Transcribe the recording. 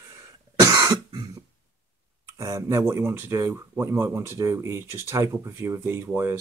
Now what you might want to do is just tape up a few of these wires.